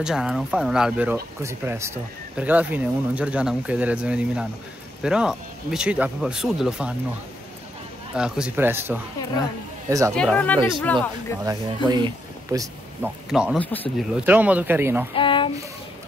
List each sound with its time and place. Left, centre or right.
0.0 s speech: centre
8.2 s speech: centre
10.1 s speech: centre
11.4 s speech: centre
14.2 s speech: centre
15.1 s a sound: centre